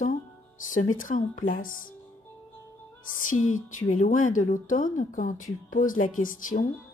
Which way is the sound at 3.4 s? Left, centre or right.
Left.